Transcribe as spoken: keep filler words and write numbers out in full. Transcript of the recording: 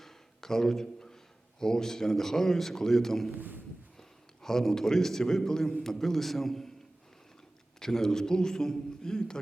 Кажуть, ось я надихаюся, коли я там гарно в товаристві випили, напилися, чинили розпусту і так.